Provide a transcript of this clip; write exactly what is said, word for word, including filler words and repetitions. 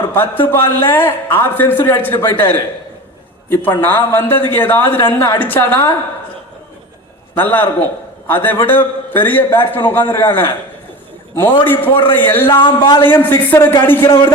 பத்து பால்ல of century அடிச்சுட்டு போயிட்டாரு. இப்ப நான் வந்ததுக்கு ஏதாவது ரன் அடிச்சாதான் நல்லா இருக்கும். அதை விட பெரிய பேட்ஸ்மேன் உட்கார்ந்துருக்காங்க. மோடி போடுற எல்லா பாலையும் சிக்ஸருக்கு அடிக்கிறவர்.